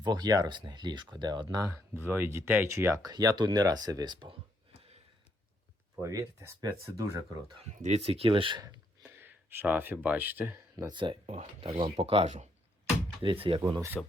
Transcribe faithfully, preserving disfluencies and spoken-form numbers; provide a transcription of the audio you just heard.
Двохярусне ліжко, де одна, двоє дітей чи як. Я тут не раз се виспав. Повірте, спиться дуже круто. Дивіться, які лиш шафи, бачите, на це. О, так вам покажу. Дивіться, як воно все.